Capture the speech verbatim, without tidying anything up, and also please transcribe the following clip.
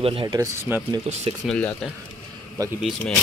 Headrest इसमें अपने को सिक्स मिल जाते हैं। बाकी बीच में।